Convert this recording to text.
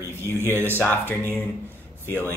Review here this afternoon. Feeling